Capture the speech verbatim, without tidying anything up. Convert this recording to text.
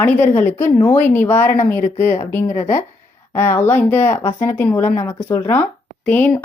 மனிதர்களுக்கு நோய் நிவாரணம் இருக்கு அப்படிங்கிறத அல்லாஹ் இந்த வசனத்தின் மூலம் நமக்கு சொல்றான். தேன்.